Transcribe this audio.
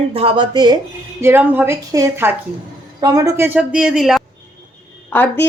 ধাবাতে যেরমভাবে খেয়ে থাকি। Tomato ketchup দিয়ে দিলাম। আর দিয়ে